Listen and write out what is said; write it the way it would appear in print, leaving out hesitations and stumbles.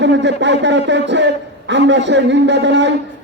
যে পাইতারা চলছে, আমরা সেই নিন্দা জানাই।